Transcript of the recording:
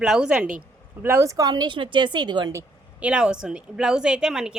Blouse అండి. Blouse combination వచ్చేసి ఇదిగోండి ఇలా వస్తుంది. బ్లౌజ్ అయితే మనకి.